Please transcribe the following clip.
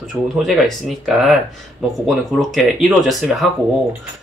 또 좋은 호재가 있으니까 뭐 그거는 그렇게 이루어졌으면 하고.